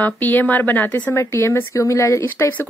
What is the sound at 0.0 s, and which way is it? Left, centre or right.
Speech, left.